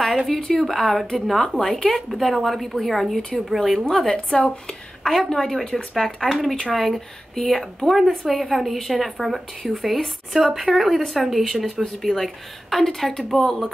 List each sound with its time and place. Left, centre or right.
0.0 s a woman's voice: centre
3.8 s speech: centre
6.7 s a woman's voice: centre